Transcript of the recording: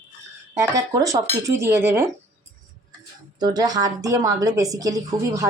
এক এক করে সব কিছুই দিয়ে দেবে। তো ওটা হাত দিয়ে মাখলে বেসিক্যালি খুবই ভালো।